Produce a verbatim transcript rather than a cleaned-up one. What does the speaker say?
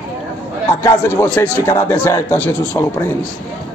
A casa de vocês ficará deserta, Jesus falou para eles.